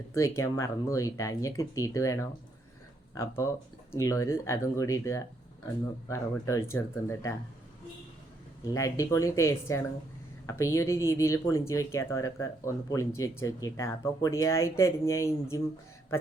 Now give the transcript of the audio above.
എടുത്ത് വയ്ക്കാൻ മറന്നു പോയിട്ടാ. ഇനി കിട്ടിയിട്ട് വേണോ. അപ്പോൾ ഉള്ളവർ അതും കൂടി ഇടുക. ഒന്ന് വറവിട്ട് ഒഴിച്ചു കൊടുത്തിട്ടുണ്ട് കേട്ടാ. നല്ല അടിപൊളി ടേസ്റ്റാണ്. അപ്പോൾ ഈ ഒരു രീതിയിൽ പുളിഞ്ചി വെക്കാത്തവരൊക്കെ ഒന്ന് പുളിഞ്ചി വെച്ച് നോക്കിയിട്ടാ. അപ്പോൾ പൊടിയായിട്ട് അരിഞ്ഞ ഇഞ്ചിയും.